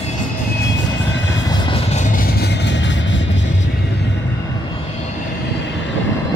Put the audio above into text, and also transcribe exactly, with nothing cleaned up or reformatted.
(no speech)